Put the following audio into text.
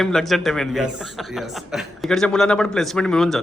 लक्षात ठेवेन मी. येस. इकडच्या मुलांना पण प्लेसमेंट मिळून जाते.